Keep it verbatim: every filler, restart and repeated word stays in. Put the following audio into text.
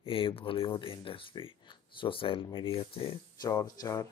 এই Bollywood industry. Social মিডিয়াতে চর্চার।